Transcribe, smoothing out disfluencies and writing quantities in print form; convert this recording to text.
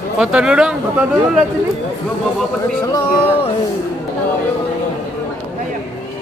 Foto dulu dong. Foto dulu lah sini. Gua bawa peti. Slow.